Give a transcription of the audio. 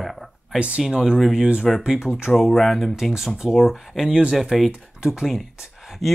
I seen other reviews where people throw random things on floor and use F8 to clean it.